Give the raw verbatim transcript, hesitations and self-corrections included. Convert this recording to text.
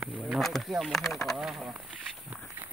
Y bueno, pues.